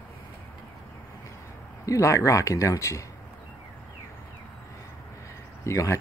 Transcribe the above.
You like rocking, don't you? You're going to have